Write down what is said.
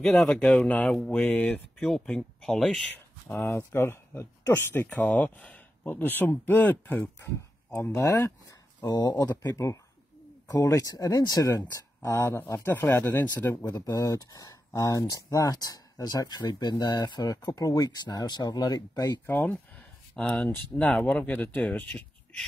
I'm going to have a go now with pure pink polish. I've got a dusty car, but there's some bird poop on there, or other people call it an incident. And I've definitely had an incident with a bird, and that has actually been there for a couple of weeks now, so I've let it bake on. And now what I'm going to do is just